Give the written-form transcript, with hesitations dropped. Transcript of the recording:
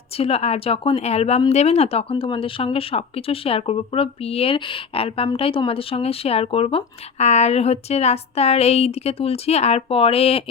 ছিল। আর যখন অ্যালবাম দেবে না তখন তোমাদের সঙ্গে সব কিছু শেয়ার করব, পুরো বিয়ের অ্যালবামটাই তোমাদের সঙ্গে শেয়ার করব। আর হচ্ছে রাস্তার এই দিকে তুলছি, আর পরে।